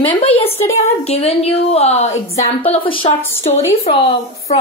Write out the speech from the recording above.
Remember yesterday I have given you an example of a short story from